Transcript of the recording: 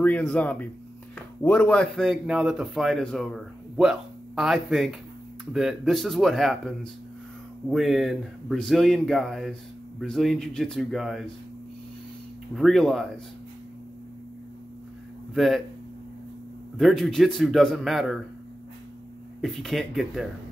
Korean Zombie. What do I think now that the fight is over? Well, I think that this is what happens when Brazilian guys, Brazilian Jiu-Jitsu guys, realize that their jiu-jitsu doesn't matter if you can't get there.